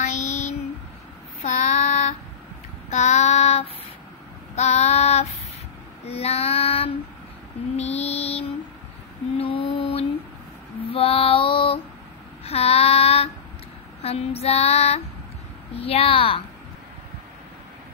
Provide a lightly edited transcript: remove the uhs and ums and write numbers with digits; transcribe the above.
Ain, Fa, Kaf, Qaf, Lam, Mim, Noon, Waw, Ha, Hamza, Ya.